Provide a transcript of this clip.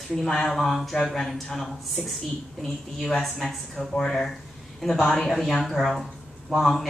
3-mile-long drug-running tunnel 6 feet beneath the U.S.-Mexico border, in the body of a young girl, long.